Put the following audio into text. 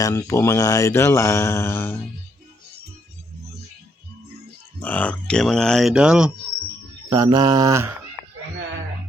Yan po mga idol. Okay mga idol. Sana.